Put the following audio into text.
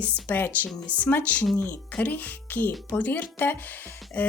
Спечені, смачні, крихкі, повірте,